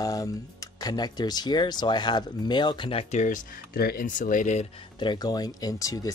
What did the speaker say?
connectors here. So I have male connectors that are insulated that are going into this